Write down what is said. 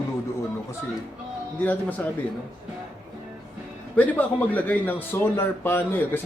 Doon, no? Kasi hindi natin masabi, no? Pwede ba ako maglagay ng solar panel? Kasi